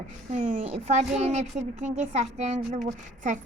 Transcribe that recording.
İfadelerin hepsi bitince saçlarınızı bu saç.